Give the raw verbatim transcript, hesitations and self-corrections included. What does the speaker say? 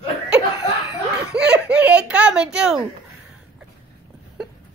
They coming too.